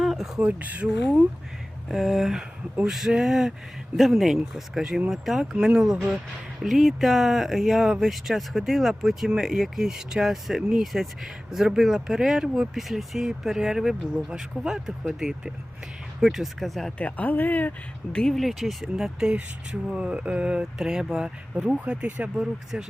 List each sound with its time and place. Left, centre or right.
0.0 s a sound: centre
0.3 s speech: right
0.9 s speech: centre
17.0 s speech: left
18.1 s speech: centre
18.4 s speech: centre
21.8 s speech: right